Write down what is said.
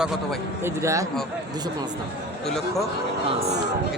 কত ভাই? এই দুটা 205 দাম। 2 লক্ষ 5।